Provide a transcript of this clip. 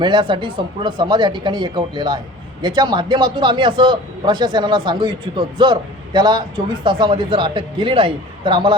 मिळण्यासाठी संपूर्ण समाज या ठिकाणी एकवटलेला आहे. याच्या माध्यमातून आम्ही असं प्रशासनाला सांगू इच्छितो, जर त्याला 24 तासामध्ये जर अटक केली नाही तर आम्हाला.